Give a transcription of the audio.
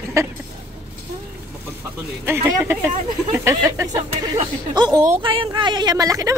Mapagpatuloy. Kaya mo yan. Isang kilo lang. Oo, kayang-kaya yan. Malaki na.